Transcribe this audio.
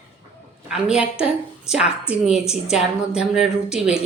আমি একটা চাকতি নিয়েছি যার মধ্যে আমরা রুটি বেলি।